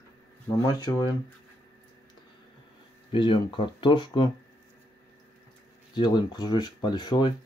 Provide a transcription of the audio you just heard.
Намачиваем. Берем картошку. Делаем кружочек большой.